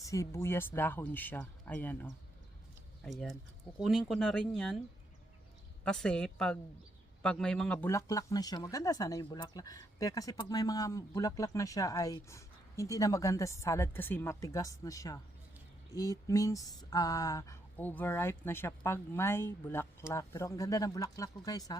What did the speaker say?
Sibuyas dahon siya. Ayan oh. Ayan. Kukunin ko na rin yan. Kasi pag may mga bulaklak na siya, maganda sana yung bulaklak. Pero kasi pag may mga bulaklak na siya ay hindi na maganda sa salad kasi matigas na siya. It means overripe na siya pag may bulaklak. Pero ang ganda ng bulaklak ko, guys, ha.